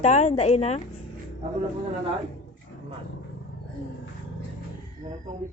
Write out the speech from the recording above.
Ta, dai na. Ako na po na natin.